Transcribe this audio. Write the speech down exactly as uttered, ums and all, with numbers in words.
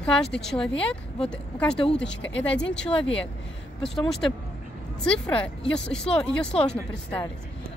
Каждый человек, вот каждая уточка — это один человек, потому что цифра, ее, ее сложно представить.